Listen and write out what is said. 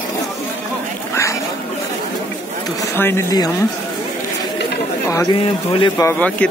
तो फाइनली हम आ गए हैं भोले बाबा के।